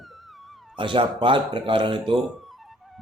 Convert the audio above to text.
अशा पाच प्रकाराने तो.